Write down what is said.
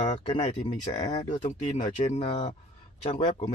Cái này thì mình sẽ đưa thông tin ở trên trang web của mình.